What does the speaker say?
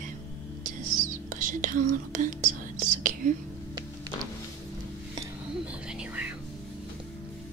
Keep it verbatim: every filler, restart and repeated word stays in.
Just push it down a little bit so it's secure and it won't move anywhere.